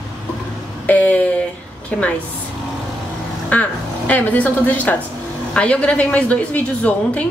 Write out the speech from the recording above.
Que mais? Ah, mas eles são todos editados. Aí eu gravei mais dois vídeos ontem.